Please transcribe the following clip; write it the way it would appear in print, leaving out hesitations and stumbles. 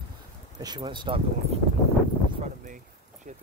And she wouldn't stop going in front of me. She had to.